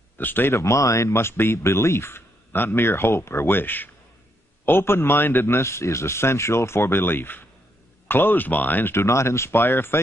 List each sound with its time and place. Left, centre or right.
0.2 s speech: left
0.6 s speech: left
8.9 s speech: left